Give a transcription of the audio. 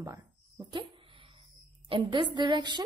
Bar. Okay. In this direction,